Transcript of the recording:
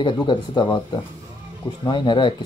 Tegelikult lugeda seda, vaata, kus naine rääkis.